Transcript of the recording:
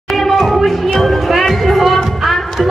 Учнів першого А.